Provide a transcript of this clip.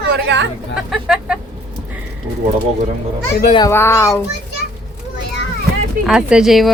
पोरगा. वडापाव गरम गरम. हे बघा, वाव, आजचं जेवण.